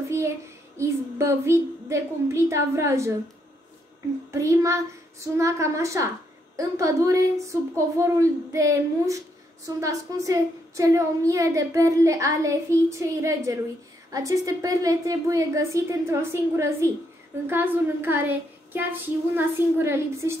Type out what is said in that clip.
Fie izbăvit de cumplita vrajă. Prima suna cam așa. În pădure, sub covorul de mușchi, sunt ascunse cele 1000 de perle ale fiicei regelui. Aceste perle trebuie găsite într-o singură zi. În cazul în care chiar și una singură lipsește.